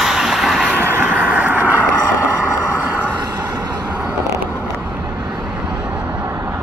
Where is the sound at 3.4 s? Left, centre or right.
Right.